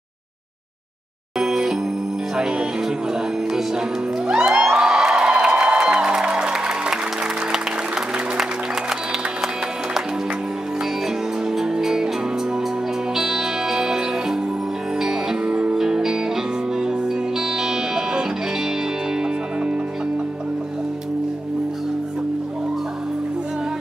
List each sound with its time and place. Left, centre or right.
1.4 s music: centre
2.3 s speech: centre
4.5 s music: centre
11.5 s music: centre
13.1 s music: centre
17.4 s music: centre